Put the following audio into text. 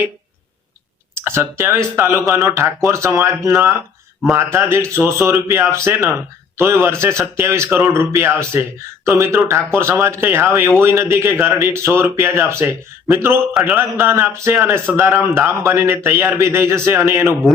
27 તાલુકાનો ઠાકોર સમાજના માથાદીઠ 100-100 રૂપિયા આપશે ને તોય વર્ષે 27 કરોડ રૂપિયા આવશે. તો મિત્રો, ઠાકોર સમાજ કંઈ હાવ એવોય નથી કે ઘર દીઠ 100 રૂપિયા જ આપશે. મિત્રો, અઢળક દાન આપશે અને સદારામ ધામ બનીને તૈયાર બી થઈ જશે અને એનું.